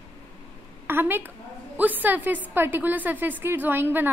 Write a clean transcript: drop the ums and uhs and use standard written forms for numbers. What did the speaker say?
हम एक उस surface, particular surface की ड्राइंग बना।